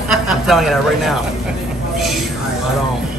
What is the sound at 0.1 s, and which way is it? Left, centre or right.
A woman's voice, centre.